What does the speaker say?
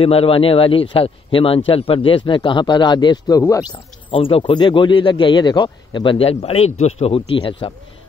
मरवाने वाली सर हिमाचल प्रदेश में कहाँ पर आदेश तो हुआ था और उनको खुदे गोली लग गई। ये देखो, ये बंदे बड़े दुष्ट होती हैं सब।